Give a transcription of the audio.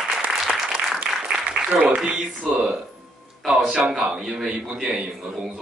这是我第一次到香港，因为一部电影的工作。